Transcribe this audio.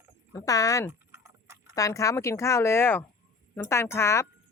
น้ำตาล ตาลครับมากินข้าวเร็ว น้ำตาลครับ